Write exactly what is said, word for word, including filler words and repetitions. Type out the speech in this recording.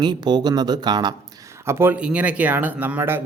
പോകുന്നത് കാണാം. അപ്പോൾ ഇങ്ങനെയൊക്കെയാണ് നമ്മുടെ.